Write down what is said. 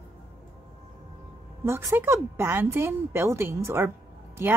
Looks like abandoned buildings or, yeah,